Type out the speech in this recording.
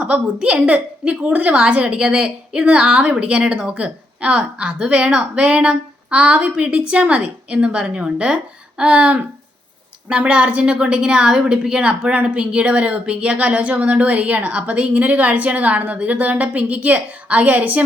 അപ്പൊ ബുദ്ധിയുണ്ട്. ഇനി കൂടുതൽ വാചകം അടിക്കാതെ ഇരുന്ന് ആവി പിടിക്കാനായിട്ട് നോക്ക്. ആ അത് വേണോ? വേണം, ആവി പിടിച്ചാ മതി എന്നും പറഞ്ഞുകൊണ്ട് നമ്മുടെ അർജുനെ കൊണ്ട് ഇങ്ങനെ ആവി പിടിപ്പിക്കുകയാണ്. അപ്പോഴാണ് പിങ്കിയുടെ വരവ്. പിങ്കി ആ കലോ ചുമന്നുകൊണ്ട് വരികയാണ്. അപ്പൊ അത് ഇങ്ങനെ ഒരു കാഴ്ചയാണ് കാണുന്നത്. ഇത് കണ്ട പിങ്കിക്ക് ആകെ അരിശം.